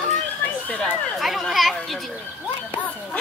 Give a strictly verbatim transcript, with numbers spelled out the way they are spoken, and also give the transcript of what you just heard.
I spit up, and then I don't that's all I remember. have to do it. What?